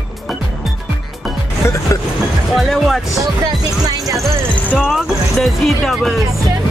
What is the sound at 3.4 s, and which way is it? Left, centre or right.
Music, right.